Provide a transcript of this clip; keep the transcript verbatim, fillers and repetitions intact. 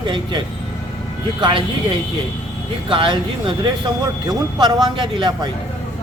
घ्यायची आहे, जी काळजी घ्यायची आहे, ती काळजी नजरेसमोर ठेवून परवानग्या दिल्या पाहिजे.